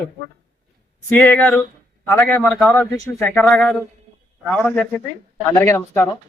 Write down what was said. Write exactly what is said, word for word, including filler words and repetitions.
CA గారు, అలాగే మన గౌరవ అధ్యక్షులు శంకర్రావు గారు రావడం జరిగింది. అందరికీ నమస్కారం.